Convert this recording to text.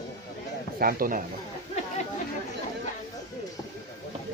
สามตัวหน้าบ่